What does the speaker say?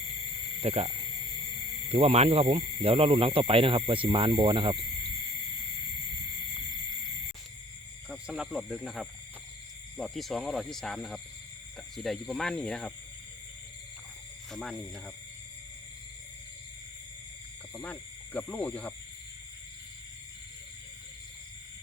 แต่ก็ ถือว่าหมานอยู่ครับผมเดี๋ยวเราลุ้นหลังต่อไปนะครับว่าสิหมานบอนะครับ ครับสำหรับรอบดึกนะครับ รอบที่สองกับรอบที่สามนะครับ ก็สิได้อยู่ประมาณนี้นะครับ ประมาณนี้นะครับ ก็ประมาณเกือบโลอยู่ครับ